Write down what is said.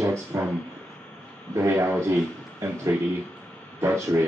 From the reality and 3D, virtual.